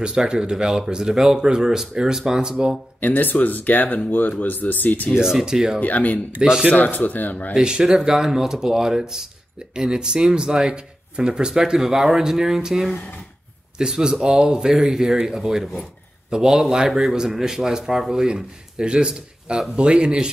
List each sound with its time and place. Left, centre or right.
0.3 s speech: right
3.0 s speech: left
5.2 s speech: centre
5.8 s speech: left
7.5 s speech: centre